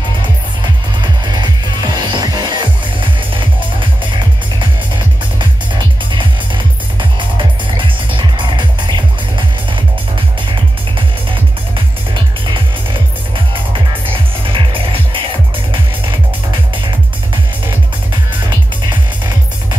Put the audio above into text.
(no speech)